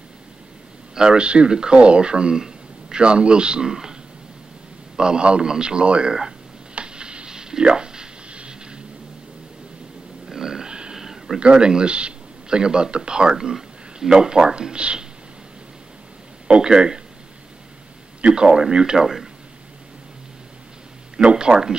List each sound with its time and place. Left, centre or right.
0.9 s a man's voice: right
4.9 s speech: right
6.7 s a sound: right
10.2 s burping: centre
11.0 s a sound: centre
11.3 s a man's voice: right
16.4 s speech: right
18.3 s speech: centre
21.2 s speech: right
21.5 s speech: centre